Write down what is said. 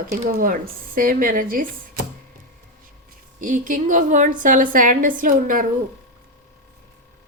King of Wands, same energies. ఈ king of wands చాలా సాడ్నెస్లో ఉన్నారు.